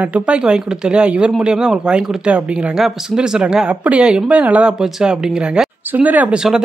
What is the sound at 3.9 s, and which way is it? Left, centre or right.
Speech, right.